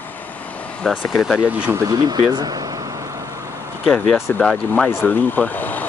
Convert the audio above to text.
Da Secretaria Adjunta de Limpeza, que quer ver a cidade mais limpa.